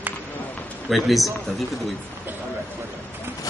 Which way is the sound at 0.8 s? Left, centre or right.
Centre.